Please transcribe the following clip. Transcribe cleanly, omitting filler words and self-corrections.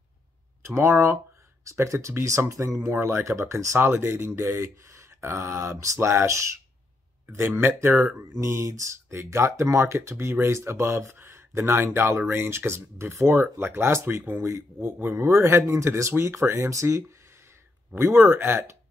Tomorrow, expect it to be something more like of a consolidating day, slash they met their needs. They got the market to be raised above the $9 range. Because before, like last week, when we were heading into this week for AMC, we were at